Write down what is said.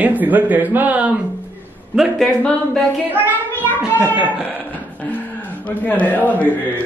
Fancy, look, there's Mom. Look, there's Mom, Beckett. We're going to be up there. What kind of elevator